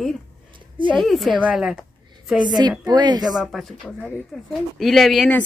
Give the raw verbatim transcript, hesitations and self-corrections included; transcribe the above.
Y ahí se va a las seis de Sí, la tarde, pues. Se va para su posadita. ¿Sí? Y le viene.